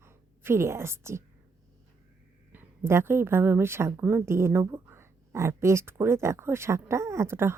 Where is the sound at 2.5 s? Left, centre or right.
Right.